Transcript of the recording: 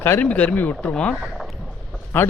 கரும்பி கரும்பி விட்டுருவோம்.